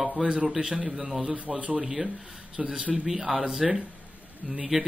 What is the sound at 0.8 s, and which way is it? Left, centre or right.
Speech, centre.